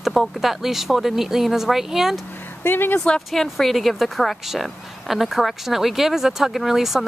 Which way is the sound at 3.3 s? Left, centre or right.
Centre.